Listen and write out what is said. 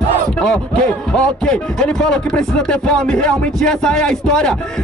Ok, ele falou que precisa ter fome, realmente essa é a história.